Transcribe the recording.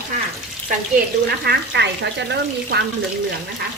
ค่ะ สังเกตดูนะคะ ไก่เขาจะเริ่มมีความเหลืองๆนะคะ